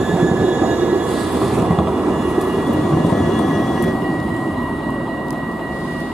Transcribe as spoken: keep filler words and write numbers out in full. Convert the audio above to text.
(no speech)